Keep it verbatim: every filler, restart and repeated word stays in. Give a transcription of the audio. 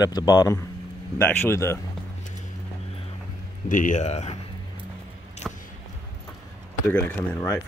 Up at the bottom. Actually, the, the, uh, they're gonna come in right